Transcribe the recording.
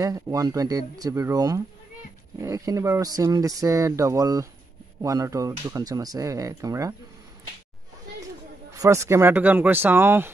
128 GB ROM এইখিনি বাৰু। চিম দিছে ডাবল ওৱান আৰু টু, দুখন চিম আছে। কেমেৰা ফাৰ্ষ্ট কেমেৰাটোকে অন কৰি চাওঁ।